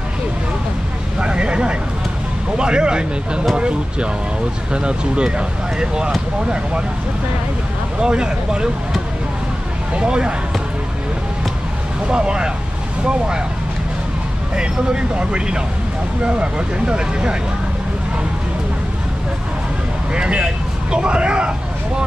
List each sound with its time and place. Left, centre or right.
1.2 s vehicle: right
2.5 s speech: right
8.0 s speech: right
9.9 s speech: right
12.1 s speech: right
14.5 s speech: right
20.2 s speech: right